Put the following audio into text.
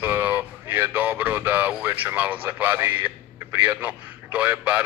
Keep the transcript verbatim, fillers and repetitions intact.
Je dobro da uveče malo zahladi i je prijatno, to je bar.